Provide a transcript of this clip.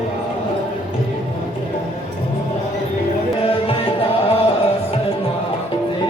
Ravidas.